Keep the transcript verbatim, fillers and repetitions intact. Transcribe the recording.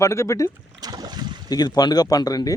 పండుగ పెట్టి ఇక ఇది పండుగ పంటరండి.